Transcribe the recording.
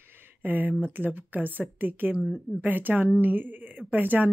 मतलब कर सकती कि पहचान।